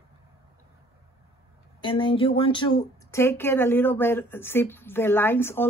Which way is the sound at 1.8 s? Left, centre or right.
Centre.